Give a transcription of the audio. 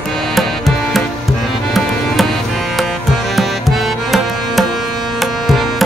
(no speech)